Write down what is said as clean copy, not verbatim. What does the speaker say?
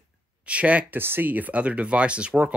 Check to see if other devices work.